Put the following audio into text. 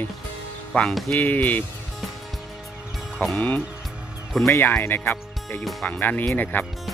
ฝั่งที่ ของ คุณแม่ยายนะครับ จะอยู่ฝั่งด้านนี้นะครับ